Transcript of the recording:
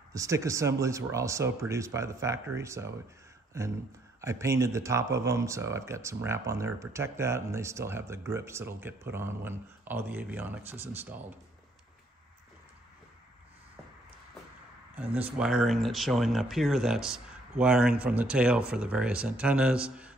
The stick assemblies were also produced by the factory, and I painted the top of them, so I've got some wrap on there to protect that, and they still have the grips that'll get put on when all the avionics is installed. And this wiring that's showing up here, that's wiring from the tail for the various antennas.